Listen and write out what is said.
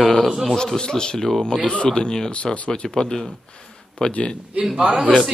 Может, вы слышали о Мадхусудане Сарасвати Паде? Вряд.